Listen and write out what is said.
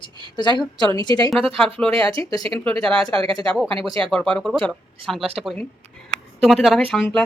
তো যাই হোক, চলো নিচে যাই। আমরা তো থার্ড ফ্লোরে আছি, তো সেকেন্ড ফ্লোরে যারা আছে তাদের কাছে যাবো, ওখানে বসে এক গল্প আরও করবো। চলো সানগ্লাসটা পরে নিই। তোমাদের দাদাভাই সানগ্লাস।